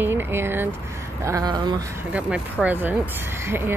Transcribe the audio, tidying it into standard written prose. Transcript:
And I got my presents.